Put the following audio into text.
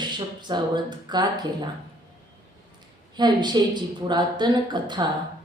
कश्यपचा वध का केला ह्याविषयीची पुरातन कथा.